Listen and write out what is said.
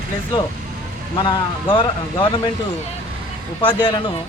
ప్లేస్లో మన గవర్నమెంట్ ఉపాధ్యాయులను.